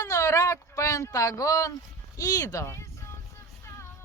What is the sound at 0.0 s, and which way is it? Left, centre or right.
Speech, left.